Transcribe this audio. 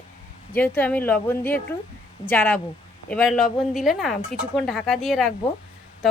যেহেতু আমি লবণ দিয়ে একটু জারাবো। এবার লবণ দিলে না কিছুক্ষণ ঢাকা দিয়ে রাখবো।